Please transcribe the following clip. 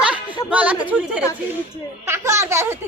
গলাতে ছুরি ধরেছে, তাকে আর বের হতে।